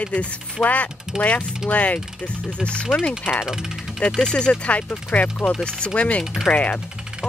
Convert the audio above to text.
This flat last leg, this is a swimming paddle, that this is a type of crab called a swimming crab.